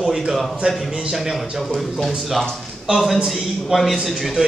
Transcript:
过一个在平面向量有教过一个公式啊，1/2外面是绝对。